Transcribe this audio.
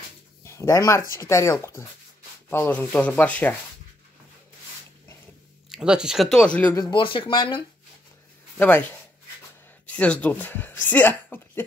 Дай Марточке тарелку-то. Положим тоже борща. Дочечка тоже любит борщик мамин. Давай. Все ждут. Все.